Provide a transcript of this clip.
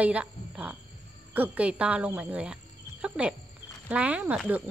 Đó. Đó, cực kỳ to luôn mọi người ạ. Rất đẹp. Lá mà được.